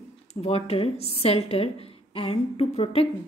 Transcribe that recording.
water, shelter and to protect.